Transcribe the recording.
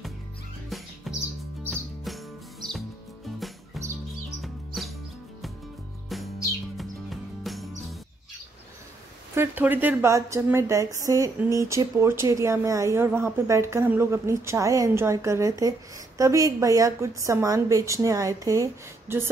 फिर थोड़ी देर बाद जब मैं डेक से नीचे पोर्च एरिया में आई और वहाँ पे बैठकर हम लोग अपनी चाय एंजॉय कर रहे थे, तभी एक भैया कुछ सामान बेचने आए थे जो।